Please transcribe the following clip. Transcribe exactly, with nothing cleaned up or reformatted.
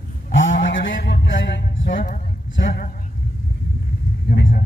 Ah, may gabi po kay sir. Sir. Gabi, sir.